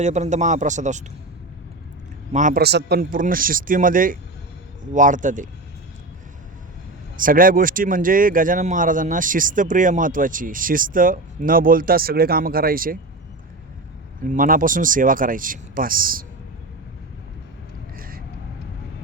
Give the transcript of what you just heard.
वाजेपर्यंत महाप्रसाद असतो. महाप्रसाद पण पूर्ण शिस्तीमध्ये वाढतं ते. सगळ्या गोष्टी म्हणजे गजानन महाराजांना शिस्तप्रिय महत्त्वाची. शिस्त न बोलता सगळे कामं करायचे आणि मनापासून सेवा करायची, बस.